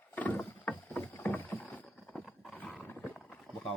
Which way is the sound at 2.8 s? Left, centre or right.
Left.